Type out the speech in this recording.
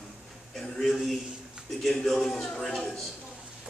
And really begin building those bridges.